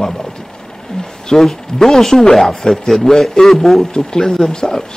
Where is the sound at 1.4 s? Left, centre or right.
Centre.